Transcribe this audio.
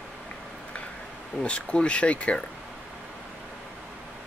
Un Skull Shaker.